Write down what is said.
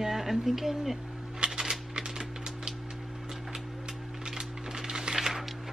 Yeah, I'm thinking.